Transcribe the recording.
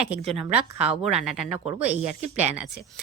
এক একজন আমরা খাওয়াবো, রান্না টান্না করবো, এই আর কি প্ল্যান আছে।